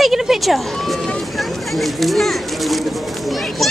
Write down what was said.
Taking a picture.